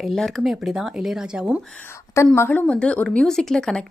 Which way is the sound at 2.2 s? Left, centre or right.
Left.